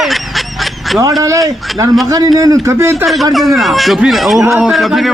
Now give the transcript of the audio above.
ನೋಡಲೇ, ನನ್ನ ಮಗ ನೀನೇನು ಕಪಿ ಅಂತಾರೆ ಕಾಣ್ತಿದ್ರ. ಕಪಿನ? ಓಹೋ, ಕಪಿನೇ.